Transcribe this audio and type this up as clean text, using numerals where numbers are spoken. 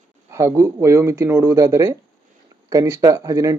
ಹಾಗೂ ವಯೋಮಿತಿ ನೋಡುವುದಾದರೆ ಕನಿಷ್ಠ 18.